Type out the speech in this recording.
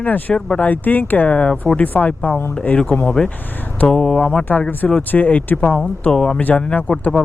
না sure, but I think 45 pound এরকম হবে। তো আমার টার্গেট ছিল হচ্ছে 80 পাউন্ড। তো আমি জানি না করতে পারবো।